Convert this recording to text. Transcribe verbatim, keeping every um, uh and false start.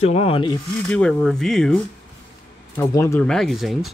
Still on, if you do a review of one of their magazines,